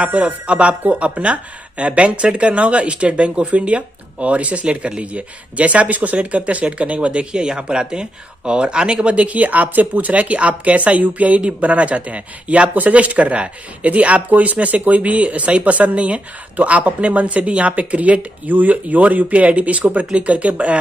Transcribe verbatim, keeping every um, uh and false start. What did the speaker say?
पर अब आपको अपना बैंक सेलेक्ट करना होगा, state bank of India, और इसे सेलेक्ट कर लीजिए। जैसे आप इसको सेलेक्ट करते हैं, सेलेक्ट करने के बाद देखिए यहाँ पर आते हैं और आने के बाद देखिए आपसे पूछ रहा है कि आप कैसा U P I I D बनाना चाहते हैं, ये आपको सजेस्ट कर रहा है। यदि आपको इसमें से कोई भी सही पसंद नहीं है तो आप अपने मन से भी यहाँ पे create you your U P I I D इसके ऊपर क्लिक करके।